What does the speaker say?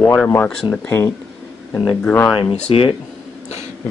Watermarks in the paint and the grime, you see it?